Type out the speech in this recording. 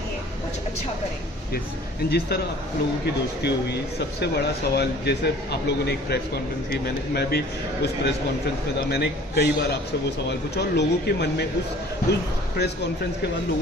कुछ अच्छा करें। यस, एंड जिस तरह आप लोगों की दोस्ती हुई, सबसे बड़ा सवाल, जैसे आप लोगों ने एक प्रेस कॉन्फ्रेंस की, मैं भी उस प्रेस कॉन्फ्रेंस में था, मैंने कई बार आपसे वो सवाल पूछा और लोगों के मन में उस प्रेस कॉन्फ्रेंस के बाद लोगों।